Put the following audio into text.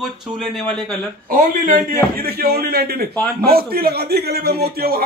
को छू लेने वाले कलर। ओनली 99। ये देखिए ओनली 99। मोती लगा दी गले पे, मोती।